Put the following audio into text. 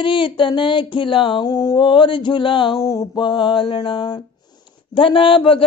तने खिलाऊं और झुलाऊं पालना। धना भगत।